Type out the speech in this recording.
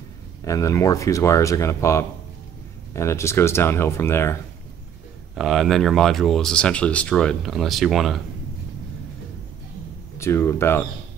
And then more fuse wires are going to pop, and it just goes downhill from there. And then your module is essentially destroyed unless you want to do about